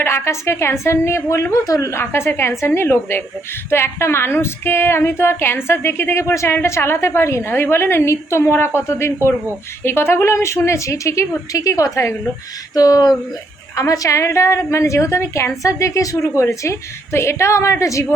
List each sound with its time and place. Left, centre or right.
0.0 s speech: left
12.7 s speech: left